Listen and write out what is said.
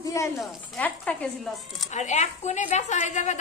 একটা KG loss. আর এক কোণে বেচা হয়ে যাবে।